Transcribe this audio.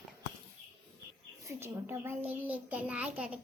ভিডিওটা ভালো লাগলে একটা লাইক আর।